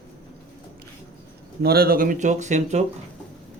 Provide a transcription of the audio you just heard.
নরের রকমই চোখ, সেম চোখ।